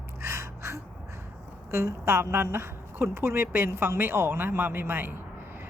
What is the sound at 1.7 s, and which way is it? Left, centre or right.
A woman's voice, right.